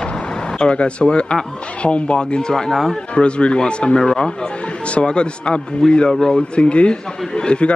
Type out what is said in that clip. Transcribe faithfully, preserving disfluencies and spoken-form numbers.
Alright guys, so we're at Home Bargains right now. Rose really wants a mirror. So I got this Abuela roll thingy. If you guys